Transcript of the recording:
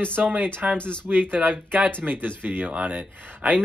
So many times this week that I've got to make this video on it. I